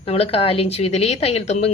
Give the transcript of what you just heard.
നമ്മൾ 1/4 ഇഞ്ച് വീതിയിൽ ഈ തയ്യൽ തുമ്പ്.